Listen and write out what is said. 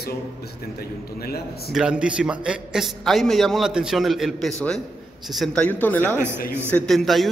De 71 toneladas. Grandísima. Ahí me llamó la atención el peso, ¿eh? 61 toneladas. 71. 71.